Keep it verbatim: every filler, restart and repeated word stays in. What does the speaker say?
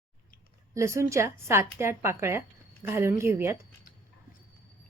लसूणच्या सात ते आठ पाकळ्या घालून घेऊयात.